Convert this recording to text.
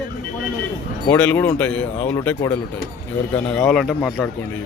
కోడెలు కూడా ఉంటాయి, ఆవులు ఉంటాయి, కోడెలు ఉంటాయి. ఎవరికైనా కావాలంటే మాట్లాడుకోండి.